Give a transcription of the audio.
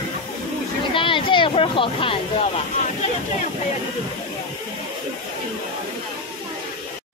你看这一会儿好看，知道吧？啊，这样拍也就是。